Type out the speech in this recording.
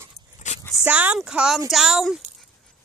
Sam, calm down.